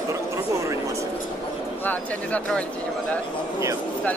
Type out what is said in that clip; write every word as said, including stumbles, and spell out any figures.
Другой уровень мощи. Ладно, тебя не затроллить, видимо, да? Нет.